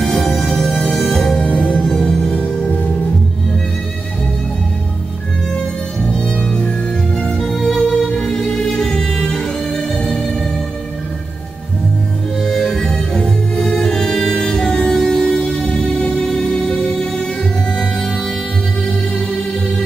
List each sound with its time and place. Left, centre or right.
0.0 s music: centre
1.5 s music: left
1.9 s music: centre
7.2 s music: centre
9.9 s music: centre
12.4 s music: centre